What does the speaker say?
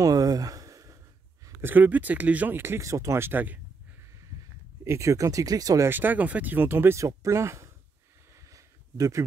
Parce que le but, c'est que les gens, ils cliquent sur ton hashtag. Et que quand ils cliquent sur le hashtag, en fait, ils vont tomber sur plein de